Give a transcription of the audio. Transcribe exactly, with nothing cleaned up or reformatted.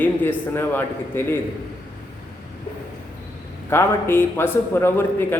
ఏం చేస్తున్నా వాటికి తెలియదు. కాబట్టి పశు ప్రవృత్తి.